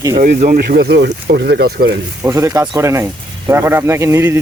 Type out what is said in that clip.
ওই জমি শুকাচ্ছে, ওষুধে কাজ করেনি। ওষুধে কাজ করে নাই। তো এখন আপনাকে নিড়ি।